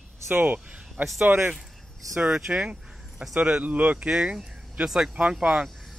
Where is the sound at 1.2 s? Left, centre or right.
Right.